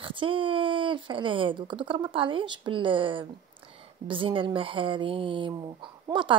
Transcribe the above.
مختلفة على هادوك. دوك راه ما طالعينش بزينه المحارم وما.